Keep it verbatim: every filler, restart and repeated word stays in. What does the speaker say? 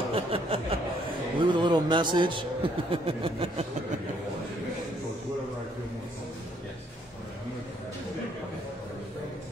Lou with a little message.